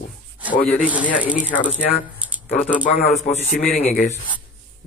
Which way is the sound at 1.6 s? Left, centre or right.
Centre.